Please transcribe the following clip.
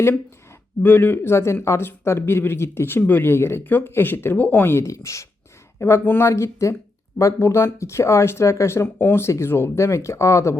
Bölü zaten artış miktarı 1 1 gittiği için bölüye gerek yok. Eşittir bu 17'ymiş. Bak bunlar gitti. Bak buradan 2A eşittir arkadaşlarım 18 oldu. Demek ki A da